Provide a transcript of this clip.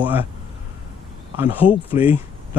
Water, and hopefully